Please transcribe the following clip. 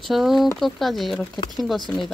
저 끝까지 이렇게 튕겼습니다.